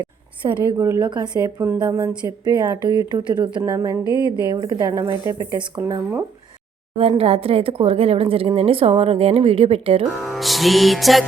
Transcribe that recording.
సరే గుడిలో కాసేపు ఉందామని చెప్పి అటు ఇటు తిరుగుతున్నామండి. దేవుడికి దండం అయితే పెట్టేసుకున్నాము. వారిని రాత్రి అయితే కూరగాయలు ఇవ్వడం జరిగిందండి. సోమవారం ఉదయాన్నే వీడియో పెట్టారు. శ్రీచ.